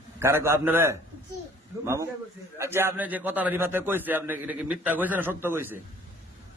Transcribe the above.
কারা আপনারা? মামু, আচ্ছা, আপনি যে কথাটা রিফাতে কইছে, আপনি এটা কি মিথ্যা কইছে না সত্য কইছে?